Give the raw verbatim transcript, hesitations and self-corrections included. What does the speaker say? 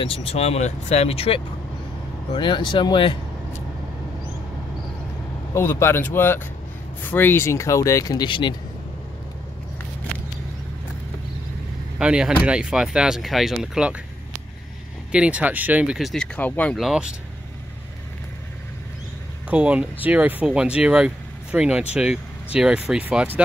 Spend some time on a family trip or an outing somewhere. All the buttons work. Freezing cold air conditioning. Only a hundred eighty-five thousand K's on the clock. Get in touch soon because this car won't last. Call on zero four one zero, three nine two, zero three five today.